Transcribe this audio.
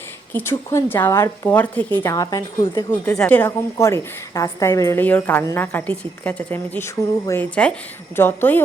কিছুক্ষণ যাওয়ার পর থেকেই জামা প্যান্ট খুলতে খুলতে যায়, সেরকম করে। রাস্তায় বেরোলেই ওর কান্নাকাটি, চিৎকার চেঁচামেচি শুরু হয়ে যায়। যতই।